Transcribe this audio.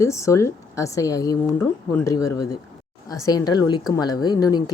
சொல், அசை ஆகிய மூன்றும் ஒன்றி வருவது. அசை என்றால் ஒலிக்கும் அளவு. இன்னும் நீங்கள்.